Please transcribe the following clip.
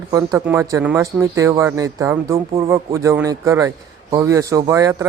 પંથકમાં જન્માષ્ટમી તહેવારની ધામધૂમપૂર્વક ઉજવણી કરાઈ. ભવ્ય શોભાયાત્રા.